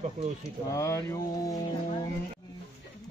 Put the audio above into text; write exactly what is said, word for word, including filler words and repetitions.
पकड़ो उसी तरह। हरिओम।